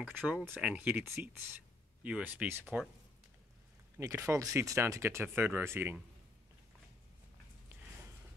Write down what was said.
Controls and heated seats, USB support. And you could fold the seats down to get to third row seating.